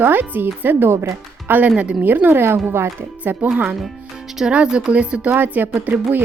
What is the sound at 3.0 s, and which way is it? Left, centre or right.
Speech, right.